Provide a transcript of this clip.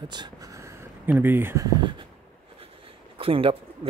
It's going to be cleaned up.